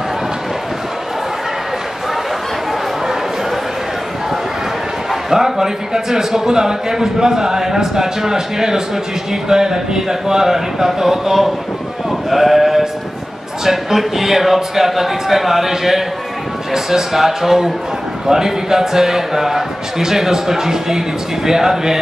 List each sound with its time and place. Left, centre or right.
5.3 s a man's voice: centre
12.3 s sheep: centre
13.7 s a man's voice: centre